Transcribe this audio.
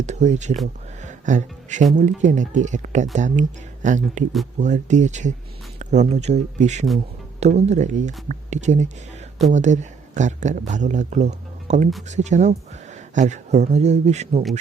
হয়েছিল। আর শ্যামলীকে নাকি একটা দামি আংটি উপহার দিয়েছে রণজয় বিষ্ণু। তো বন্ধুরা, এই আপডেটটি জেনে তোমাদের কার কার ভালো লাগলো কমেন্ট বক্সে জানাও। আর রণজয় বিষ্ণু ও